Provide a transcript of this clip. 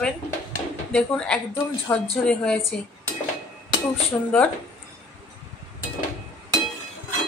দেখুন একদম ঝরঝরে হয়েছে, খুব সুন্দর।